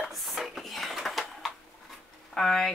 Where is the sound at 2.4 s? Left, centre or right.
Centre.